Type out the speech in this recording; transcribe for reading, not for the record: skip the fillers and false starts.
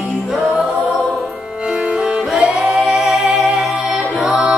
Hero. When